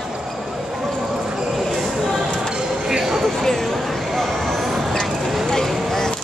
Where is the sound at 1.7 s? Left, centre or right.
Centre.